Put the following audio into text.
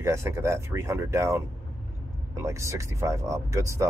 You guys think of that? 300 down and like 65 up. Good stuff.